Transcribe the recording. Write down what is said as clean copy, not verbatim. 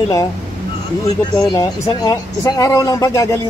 Nila, iikot ka nila. Isang araw lang ba gagaling?